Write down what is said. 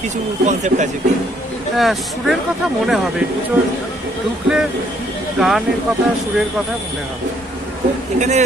কিছু কনসেপ্ট আছে কি? হ্যাঁ, সুরের কথা মনে হবে, পুজো ঢুকলে গানের কথা, সুরের কথা মনে হবে। এখানে।